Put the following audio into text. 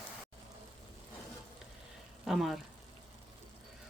আমার।